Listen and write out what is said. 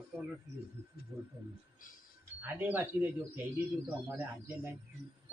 બોલતો નથી ને જૂઠું બોલતો નથી. આદિવાસીને જો કહી દીધું તો અમારે આજે નહીં.